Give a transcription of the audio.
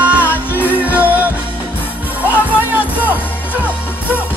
Oh,